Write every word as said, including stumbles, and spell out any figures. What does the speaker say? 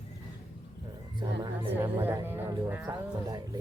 เอ่อสามารถแนะนำมาได้เนาะหรือว่าฝากมาได้หรือ